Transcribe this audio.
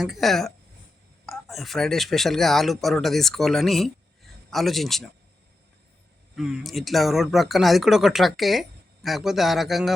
ఇంకా ఫ్రైడే స్పెషల్గా ఆలు పరోటా తీసుకోవాలని ఆలోచించినాం. ఇట్లా రోడ్ ప్రక్కన అది కూడా ఒక ట్రక్కే, కాకపోతే ఆ రకంగా.